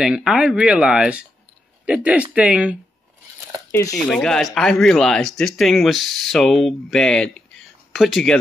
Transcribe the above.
I realized that this thing is anyway, guys, I realized this thing was so bad put together.